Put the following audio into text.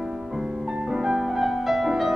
(no speech)